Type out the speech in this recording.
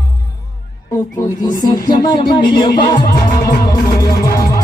ओ पोरी सज्ज माटी।